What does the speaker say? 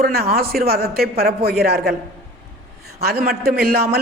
ஆசீர்வாதத்தை பெறப்போகிறார்கள். அது மட்டும் இல்லாமல்.